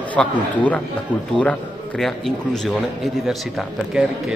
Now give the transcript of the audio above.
Fa cultura, la cultura crea inclusione e diversità, perché è ricchezza.